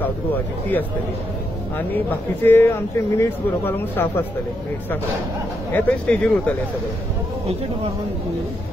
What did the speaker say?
South गोवाची ती आसतली आनी बाकीचे आमचे मिनिट्स बरोवपा लागून स्टाफ आसतले मिनिट्सा खातीर. हे थंय स्टेजीर उरतले सगळे. खंयचे डिपार्टमेंट?